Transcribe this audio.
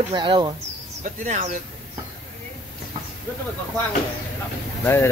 Mẹ đâu rồi? Vứt thế nào được? Vứt nó còn khoang. Đây.